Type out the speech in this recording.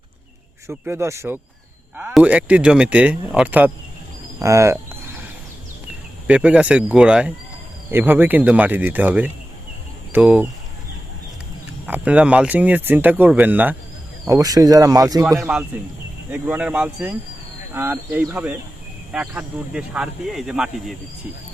সুপ্রিয় দর্শক, একটি জমিতে অর্থাৎ পেঁপে গাছের গোড়ায় এভাবে কিন্তু মাটি দিতে হবে। তো আপনারা মালচিং নিয়ে চিন্তা করবেন না, অবশ্যই যারা মালচিং এগ্রোয়ানের মালচিং, আর এইভাবে এক হাত দূর দিয়ে সার দিয়ে এই যে মাটি দিয়ে দিচ্ছি।